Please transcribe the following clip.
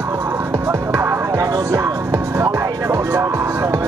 Kolejne.